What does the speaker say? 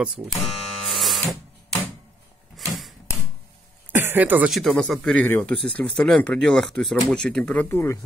28. Это защита у нас от перегрева. То есть, если выставляем в пределах, то есть, рабочей температуры.